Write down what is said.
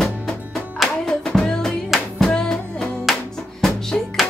I have brilliant friends. She